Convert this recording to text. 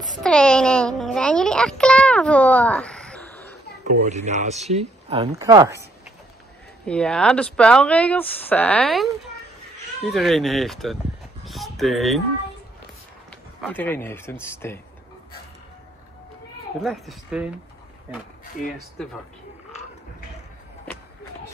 Training. Zijn jullie er klaar voor? Coördinatie en kracht. Ja, de spelregels zijn... Iedereen heeft een steen. Iedereen heeft een steen. Je legt de steen in het eerste vakje.